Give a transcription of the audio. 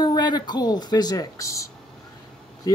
Theoretical physics.